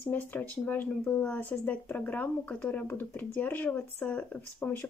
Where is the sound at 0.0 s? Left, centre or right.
Left.